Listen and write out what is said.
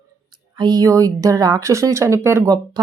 అయ్యో, ఇద్దరు రాక్షసులు చనిపోయారు గొప్ప.